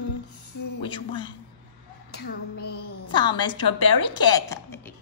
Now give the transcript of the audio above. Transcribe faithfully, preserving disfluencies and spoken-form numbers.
Which one? 草莓。草莓 strawberry cake.